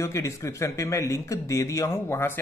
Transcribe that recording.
के डिस्क्रिप्शन पे मैं लिंक दे दिया हूं, वहां से।